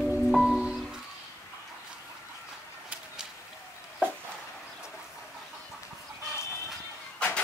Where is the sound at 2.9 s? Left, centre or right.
Centre.